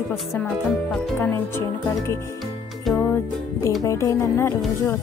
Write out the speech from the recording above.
వస్తే మాత్రం పక్కా నేను చేను కాడికి రోజు day by day నన్నా రోజు.